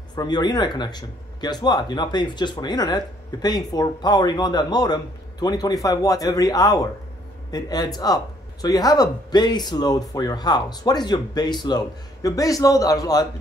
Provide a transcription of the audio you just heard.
from your internet connection. Guess what? You're not paying just for the internet, you're paying for powering on that modem 20, 25 watts every hour. It adds up. So you have a base load for your house. What is your base load? Your base load are